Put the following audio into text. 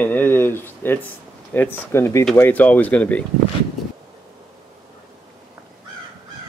And it's going to be the way it's always going to be.